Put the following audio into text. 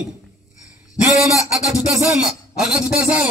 Yule mama akatutazama, akatutazama.